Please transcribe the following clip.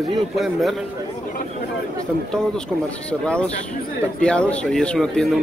Les digo, pueden ver, están todos los comercios cerrados, tapiados. Ahí es una tienda, un